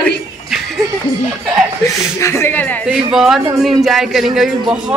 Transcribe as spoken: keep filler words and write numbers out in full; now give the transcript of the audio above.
तो ये बहुत हमने इंजॉय करेंगे अभी बहुत।